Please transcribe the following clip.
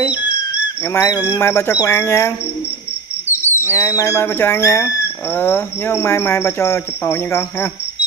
Ngày mai ba cho con ăn nha. Ngày mai ba cho ăn nha. Nhớ không, mai ba cho chụp mồi nha con ha.